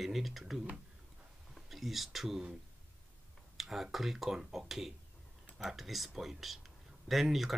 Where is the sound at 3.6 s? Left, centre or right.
Centre.